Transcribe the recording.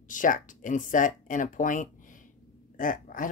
Checked and set in a point. I